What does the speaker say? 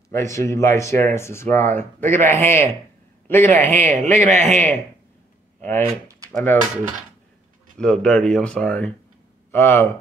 Make sure you like, share, and subscribe. Look at that hand. Look at that hand. Look at that hand. All right. My nails are a little dirty. I'm sorry.